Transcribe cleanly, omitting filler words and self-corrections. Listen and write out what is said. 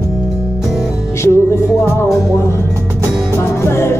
J'aurai foi en moi. Rappelle.